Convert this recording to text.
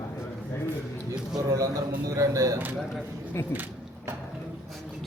ఈదుపూర్ వాళ్ళందరూ ముందుకు రండి అయ్యా.